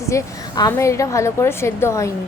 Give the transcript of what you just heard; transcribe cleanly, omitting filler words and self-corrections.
যে আমের এটা ভালো করে সেদ্ধ হয়নি।